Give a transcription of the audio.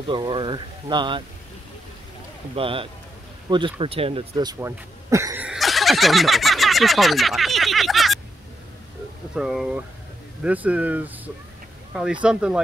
Or not, but we'll just pretend it's this one. I don't know. It's probably not. So this is probably something like